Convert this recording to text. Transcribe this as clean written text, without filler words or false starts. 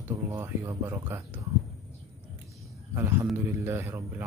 Warahmatullahi wabarakatuh. Alhamdulillahirabbil.